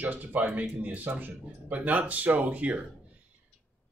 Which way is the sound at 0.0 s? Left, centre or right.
Right.